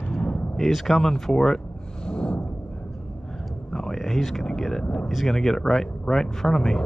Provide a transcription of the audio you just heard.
He's coming for it. Oh yeah, he's gonna get it. He's gonna get it right in front of me.